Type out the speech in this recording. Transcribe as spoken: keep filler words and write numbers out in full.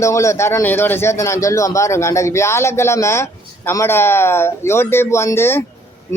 உங்களுக்கு தரணும். இதோட சேர்த்து நான் சொல்லுவேன் பாருங்க. அன்றைக்கு வியாழக்கிழமை நம்மட யூடியூப் வந்து.